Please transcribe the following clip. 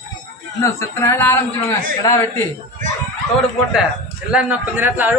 இன்னும் செத்த நாள் ஆரம்பிச்சிருவாங்க. கிடா வெட்டி தோடு போட்ட எல்லாம் இன்னும் கொஞ்ச நேரத்தில்.